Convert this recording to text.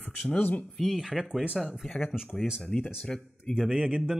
Perfectionism فيه حاجات كويسة وفي حاجات مش كويسة، ليه تأثيرات إيجابية جدا.